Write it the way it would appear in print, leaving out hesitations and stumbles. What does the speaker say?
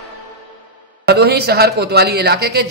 भदोही शहर कोतवाली इलाके के।